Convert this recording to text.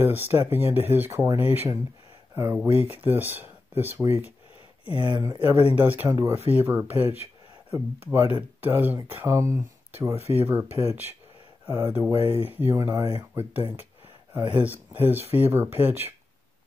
Stepping into his coronation week this week, and everything does come to a fever pitch, but it doesn't come to a fever pitch the way you and I would think. His fever pitch